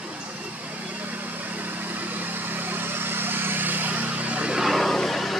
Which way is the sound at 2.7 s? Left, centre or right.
Right.